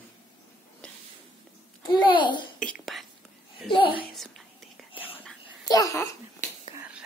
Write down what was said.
नहीं। एक बार नहीं। सुनाई देगा, जाओ ना। क्या है?